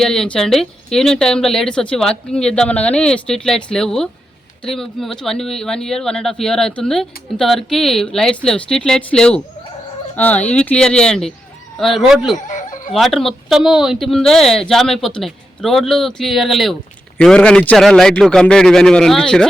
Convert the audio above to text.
Clear చేయించండి. Evening టైంలో ladies వచ్చి వాకింగ్ చేద్దామన్నా కానీ స్ట్రీట్ లైట్స్ లేవు. 3 వచ్చి 1 year, 1.5 year అవుతుంది, ఇంతవరకు లైట్స్ లేవు, స్ట్రీట్ లైట్స్ లేవు. ఇవి క్లియర్ చేయండి. రోడ్లు వాటర్ మొత్తము ఇంటి ముందే జామ్ అయిపోతున్నాయి, రోడ్లు క్లియర్గా లేవు. ఎవరికైనా ఇచ్చారా లైట్లు కంప్లీట్ ఇవన్నీ ఎవరైనా ఇచ్చారా?